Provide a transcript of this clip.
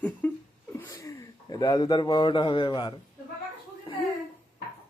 রাজুদার পরোটা হবে এবার।